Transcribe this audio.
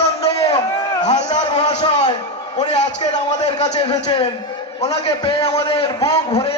হালদার মহাশয়, উনি আজকের আমাদের কাছে এসেছেন। ওনাকে পেয়ে আমাদের বুক ভরে।